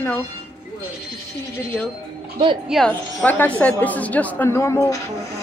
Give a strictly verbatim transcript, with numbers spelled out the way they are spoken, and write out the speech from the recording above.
You know, you see video. But yeah, like I said, this is just a normal.